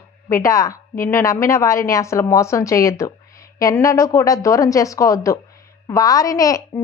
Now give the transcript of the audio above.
బిడ్డ, నిన్ను నమ్మిన వారిని అసలు మోసం చేయొద్దు, ఎన్నడూ కూడా దూరం చేసుకోవద్దు. వారినే.